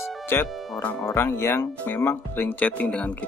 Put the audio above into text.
chat orang-orang yang memang sering chatting dengan kita.